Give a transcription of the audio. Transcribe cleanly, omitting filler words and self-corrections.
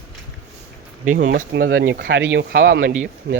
ભીહું મસ્ત મજાની ખારીયું ખાવા માંડ્યું ને.